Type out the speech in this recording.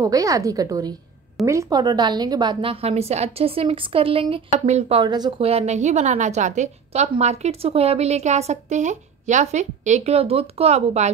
हो गई आधी कटोरी। मिल्क पाउडर डालने के बाद ना हम इसे अच्छे से मिक्स कर लेंगे। आप मिल्क पाउडर से खोया नहीं बनाना चाहते तो आप मार्केट से खोया भी लेके आ सकते हैं, या फिर 1 किलो दूध को आप उबाल।